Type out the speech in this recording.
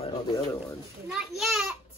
All the other ones. Not yet.